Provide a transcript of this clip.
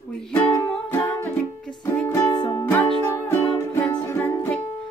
Will you move down ridiculously quick? So much for a hopeless romantic.